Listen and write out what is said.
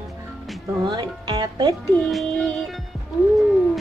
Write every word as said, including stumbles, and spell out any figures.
Bon appetit. Ooh.